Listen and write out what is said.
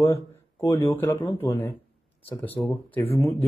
colheu o que ela plantou, né? Essa pessoa deu